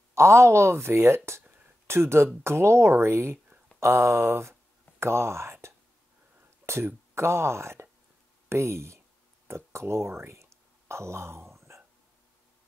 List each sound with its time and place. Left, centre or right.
0.1 s speech: right
11.5 s hiccup: right